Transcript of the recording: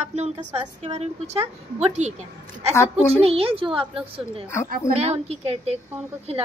आपने उनका स्वास्थ्य के बारे में पूछा, वो ठीक है, ऐसा कुछ नहीं है जो आप लोग सुन रहे हो। मैं उनकी केयरटेकर, उनको खिला।